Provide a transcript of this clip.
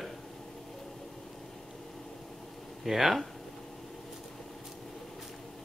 Yeah?